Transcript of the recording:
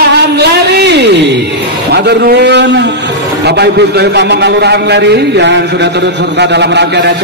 Leri. Matur nuwun Bapak Ibu sedaya pamong Kalurahan Leri yang sudah turut serta dalam rangkaian.